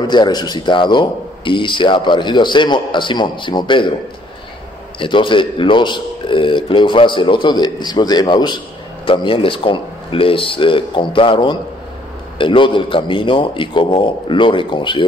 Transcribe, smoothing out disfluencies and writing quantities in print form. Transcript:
Ha resucitado y se ha aparecido a Simón Pedro. Entonces los Cleofás, el otro discípulos de Emaús, también les contaron lo del camino y cómo lo reconoció.